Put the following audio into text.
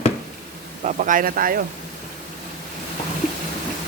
Papakain na tayo.